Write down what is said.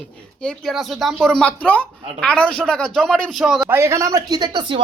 এই পেয়ার আছে দাম পড়বে মাত্র 1800 টাকা, জমা ডিম সহ। ভাই, এখানে আমরা কি দেখতেছি?